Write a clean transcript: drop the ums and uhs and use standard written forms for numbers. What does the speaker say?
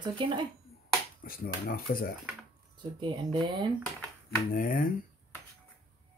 It's okay na eh. It's not enough, is it? It's okay. And then? And then?